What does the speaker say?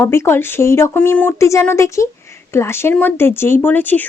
অবিকল সেই রকমই মূর্তি যেন দেখি। ক্লাসের মধ্যে যেই বলেছি।